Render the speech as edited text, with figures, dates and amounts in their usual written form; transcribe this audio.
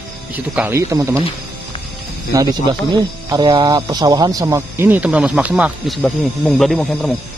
Di situ kali, teman-teman. Nah, di sebelah sini area persawahan sama ini, teman-teman, semak-semak di sebelah sini. Mung berarti mung center mung.